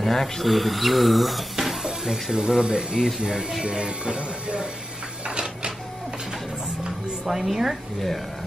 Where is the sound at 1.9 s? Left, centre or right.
Centre.